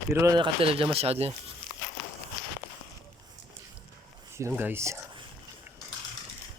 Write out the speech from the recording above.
Pero wala nakatira dyan masyado. Yun lang, guys.